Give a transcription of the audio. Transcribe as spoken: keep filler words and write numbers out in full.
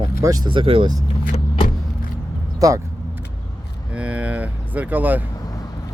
Бачите, закрилось. Так. Е, зеркала.